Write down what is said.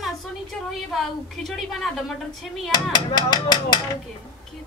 ना शनिचर होई बा, उ खिचड़ी बना द, मटर छेमिया के।